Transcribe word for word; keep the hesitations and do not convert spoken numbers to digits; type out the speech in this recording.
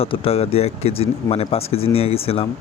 টাকা দিয়ে এক কেজি মানে পাঁচ কেজি নিয়ে গেছিলাম।